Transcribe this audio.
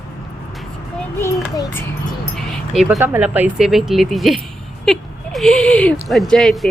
हे बघा, मला पैसे भेटले तिचे. मज्जा येते.